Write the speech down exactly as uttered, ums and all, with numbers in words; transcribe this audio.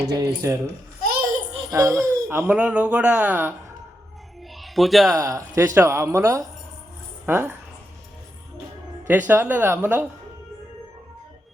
పూజ చేశారు. ఆ, అమ్మలో నువ్వు కూడా పూజ చేసినావా అమ్మలో? ఆ? చేసినావా లేదా అమ్మలో?